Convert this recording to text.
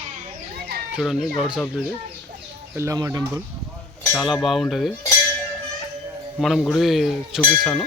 చూడండి గౌడ్సాబ్ ఇది ఎల్లమ్మ టెంపుల్ చాలా బాగుంటుంది. మనం గుడి చూపిస్తాను.